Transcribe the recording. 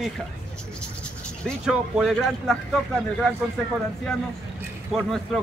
Hija. Dicho por el gran Tlahtocan, el gran Consejo de Ancianos, por nuestro